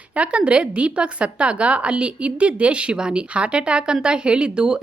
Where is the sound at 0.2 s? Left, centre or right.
Right.